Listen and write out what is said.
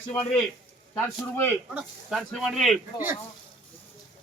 400 मांडवे, 400 रुपये, 400 मांडवे.